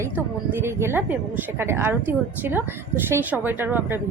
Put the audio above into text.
তো মন্দিরে গেলাম এবং সেখানে আরতি হচ্ছিল, তো সেই সময়টারও আমরা।